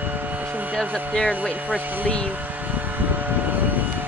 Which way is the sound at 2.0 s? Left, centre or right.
Left.